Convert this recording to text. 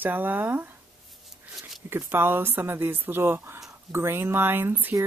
Stella. You could follow some of these little grain lines here.